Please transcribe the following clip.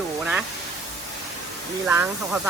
หนูนะ มีล้างทำความสะ